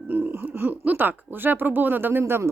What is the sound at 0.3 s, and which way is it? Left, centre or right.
Laughter, right.